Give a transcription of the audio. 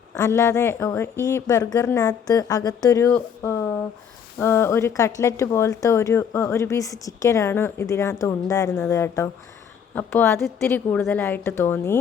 അല്ലാതെ ഈ ബർഗറിനകത്ത് അകത്തൊരു ഒരു കട്ട്ലറ്റ് പോലത്തെ ഒരു പീസ് ചിക്കനാണ് ഇതിനകത്ത് ഉണ്ടായിരുന്നത് കേട്ടോ. അപ്പോൾ അതിത്തിരി കൂടുതലായിട്ട് തോന്നി.